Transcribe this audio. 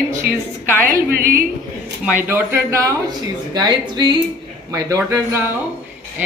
She's Kyle Viri, my daughter now. She's Gayatri, my daughter now.